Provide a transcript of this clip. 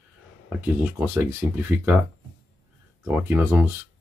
Aqui a gente consegue simplificar. Então aqui nós vamos